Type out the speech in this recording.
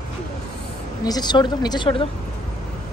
नीचे छोड़ दो, नीचे छोड़ दो।